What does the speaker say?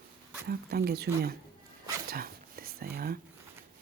싹 당겨주면 자, 됐어요.